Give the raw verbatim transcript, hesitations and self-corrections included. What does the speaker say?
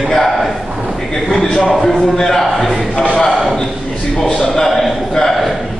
E che quindi sono più vulnerabili al fatto che gli si possa andare a inculcare.